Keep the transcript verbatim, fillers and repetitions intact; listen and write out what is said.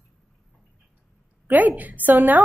Great. So now